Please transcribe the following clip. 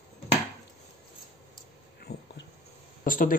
दोस्तों।